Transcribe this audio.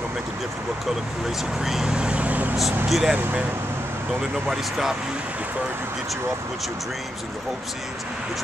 Don't make a difference what color, race, or creed. Just get at it, man. Don't let nobody stop you, defer you, get you off of what your dreams and your hopes is, what you